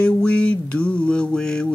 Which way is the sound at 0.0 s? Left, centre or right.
Centre.